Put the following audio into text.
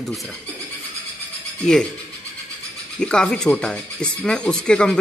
दूसरा ये काफ़ी छोटा है, इसमें उसके।